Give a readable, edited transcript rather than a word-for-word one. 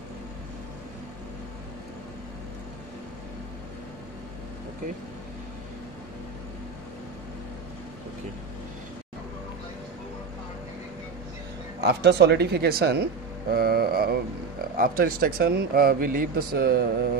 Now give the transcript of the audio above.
Okay. Okay. After solidification, after extraction, we leave this.